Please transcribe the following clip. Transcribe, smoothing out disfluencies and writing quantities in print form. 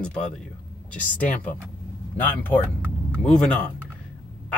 Bother you. Just stamp them. Not important. Moving on.